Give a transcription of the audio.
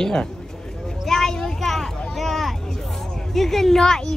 Here. Daddy, look at that. You cannot.